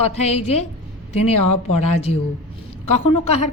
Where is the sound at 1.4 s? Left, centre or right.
Left.